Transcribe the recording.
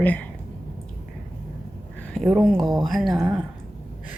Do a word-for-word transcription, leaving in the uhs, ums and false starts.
원래 요런 거 하나.